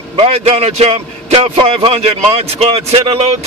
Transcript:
Bye, Donald Trump. Tell 500 Mod Squad said hello.